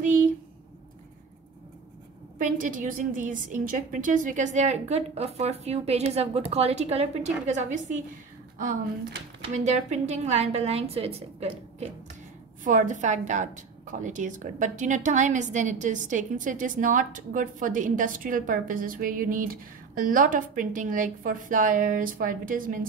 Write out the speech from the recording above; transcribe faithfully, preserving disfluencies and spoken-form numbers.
Print it using these inkjet printers because they are good for a few pages of good quality color printing, because obviously um, when they're printing line by line, so it's good, okay, for the fact that quality is good. But you know, time is then it is taking, so it is not good for the industrial purposes where you need a lot of printing, like for flyers, for advertisements.